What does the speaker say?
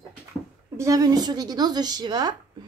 Bienvenue sur les guidances de Shiva.